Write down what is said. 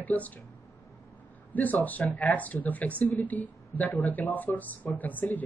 Cluster. This option adds to the flexibility that Oracle offers for consolidation.